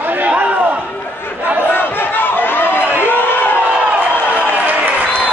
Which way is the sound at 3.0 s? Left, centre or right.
Left.